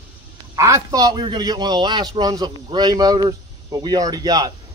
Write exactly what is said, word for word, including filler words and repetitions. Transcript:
I thought we were gonna get one of the last runs of gray motors, but we already got.